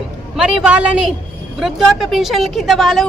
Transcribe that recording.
మరి వాళ్ళని వృద్ధాప్య పెన్షన్ల కింద వాళ్ళు.